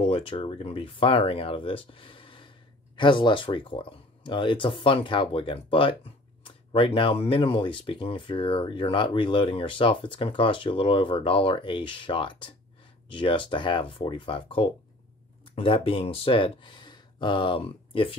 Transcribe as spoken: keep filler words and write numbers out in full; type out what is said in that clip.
Bullet you're gonna be firing out of this has less recoil. Uh, it's a fun cowboy gun, but right now, minimally speaking, if you're you're not reloading yourself, it's gonna cost you a little over a dollar a shot just to have a forty-five Colt. That being said, um, if